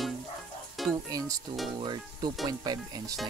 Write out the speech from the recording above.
2 inch to 2.5 inch na.